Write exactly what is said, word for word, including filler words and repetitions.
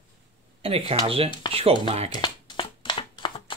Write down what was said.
En ik ga ze schoonmaken.